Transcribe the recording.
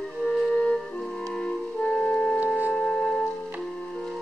(no speech)